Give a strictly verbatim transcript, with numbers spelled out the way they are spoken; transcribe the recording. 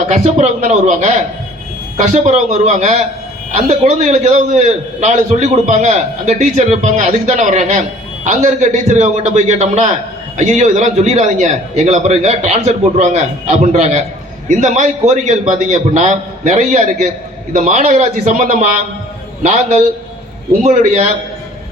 கஷ்டப்படுறவங்க தானே வருவாங்க, கஷ்டப்படுறவங்க வருவாங்க. அந்த குழந்தைகளுக்கு ஏதாவது நாலு சொல்லி கொடுப்பாங்க, அங்கே டீச்சர் இருப்பாங்க, அதுக்கு தானே வர்றாங்க. அங்கே இருக்க டீச்சருக்கு அவங்ககிட்ட போய் கேட்டோம்னா, ஐயோ இதெல்லாம் சொல்லிடாதீங்க, எங்களை அப்புறம் இங்கே ட்ரான்ஸ்ஃபர் போட்டுருவாங்க அப்படின்றாங்க. இந்த மாதிரி கோரிக்கைகள் பார்த்தீங்க அப்படின்னா நிறைய இருக்குது. இந்த மாநகராட்சி சம்பந்தமாக நாங்கள் உங்களுடைய.